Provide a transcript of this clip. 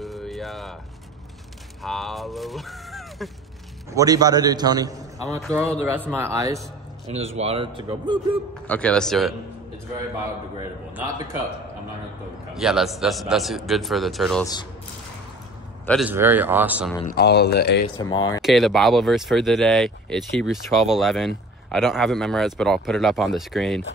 Hallelujah. Hallelujah. What are you about to do, Tony? I'm going to throw the rest of my ice in this water to go bloop bloop. Okay, let's do it. It's very biodegradable. Not the cup. I'm not going to throw the cup. Yeah, that's good for the turtles. That is very awesome, and all of the ASMR. Okay, the Bible verse for the day is Hebrews 12:11. I don't have it memorized, but I'll put it up on the screen.